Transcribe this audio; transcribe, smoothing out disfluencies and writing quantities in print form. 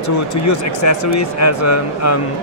To use accessories as a